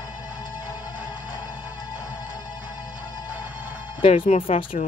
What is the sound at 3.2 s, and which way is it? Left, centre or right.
Music, right.